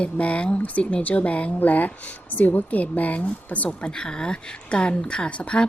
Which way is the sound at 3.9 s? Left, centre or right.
Centre.